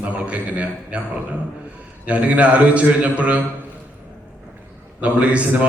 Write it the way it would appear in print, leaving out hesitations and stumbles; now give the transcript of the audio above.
നമ്മൾക്ക് എങ്ങനെയാ? ഞാൻ പറഞ്ഞു, ഞാനിങ്ങനെ ആലോചിച്ച് കഴിഞ്ഞപ്പോൾ നമ്മൾ ഈ സിനിമ.